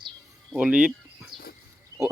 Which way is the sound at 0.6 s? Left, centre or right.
Centre.